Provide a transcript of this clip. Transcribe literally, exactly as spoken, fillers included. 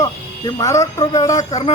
ಈ ಮಹಾರಾಷ್ಟ್ರ ಬೇಡ, ಕರ್ನಾಟಕ.